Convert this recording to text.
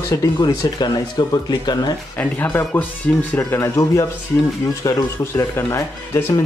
Setting को reset करना है, इसके ऊपर क्लिक करना है एंड यहाँ पे आपको सिम सिलेक्ट करना है, जो भी आप सिम यूज कर रहे हो उसको सिलेक्ट करना है। जैसे मैं